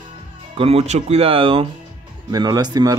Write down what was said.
Con mucho cuidado de no lastimar.